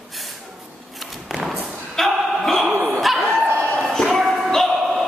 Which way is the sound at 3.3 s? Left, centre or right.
Right.